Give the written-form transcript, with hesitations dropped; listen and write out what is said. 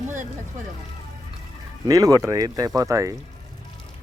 నీళ్ళు కొట్టరు, ఎంత అయిపోతాయి.